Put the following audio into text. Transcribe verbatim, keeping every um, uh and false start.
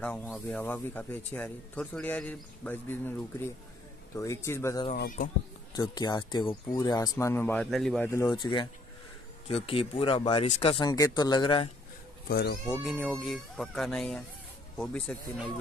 हूँ। अभी हवा भी काफ़ी अच्छी आ रही है, थोड़ी थोड़ी आ रही है, बीच बीच में रुक रही है। तो एक चीज़ बताता हूँ आपको, जो कि आज देखो पूरे आसमान में बादल ही बादल हो चुके हैं, जो कि पूरा बारिश का संकेत तो लग रहा है, पर होगी नहीं होगी पक्का नहीं है, हो भी सकती नहीं।